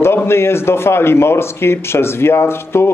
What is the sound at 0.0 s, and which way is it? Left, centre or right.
Speech, left.